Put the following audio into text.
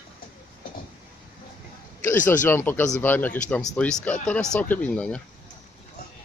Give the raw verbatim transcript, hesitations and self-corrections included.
Kiedyś coś wam pokazywałem jakieś tam stoiska, a teraz całkiem inne, nie?